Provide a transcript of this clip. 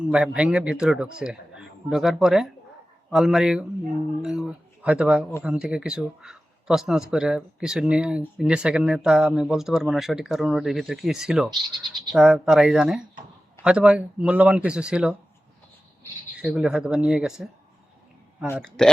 ভেঙে ভিতরে ঢুকছে। ঢোকার পরে আলমারি হয়তোবা ওখান থেকে কিছু তছনছ করে কিছু নিয়ে সেখানে, তা আমি বলতে পারবো না সঠিক, কারণ ওটার ভিতরে কী ছিল তা তারাই জানে। হয়তোবা মূল্যবান কিছু ছিল, সেগুলি হয়তোবা নিয়ে গেছে। আর।